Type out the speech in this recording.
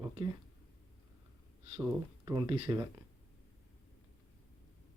Okay, so 27.